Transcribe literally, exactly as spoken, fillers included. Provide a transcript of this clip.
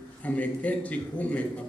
Ameketi kuume kwa.